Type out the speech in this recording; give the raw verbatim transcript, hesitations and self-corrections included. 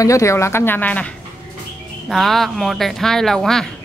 Giới thiệu là căn nhà này này. Đó, một trệt hai lầu ha.